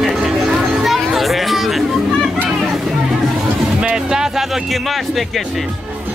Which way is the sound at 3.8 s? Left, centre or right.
Centre.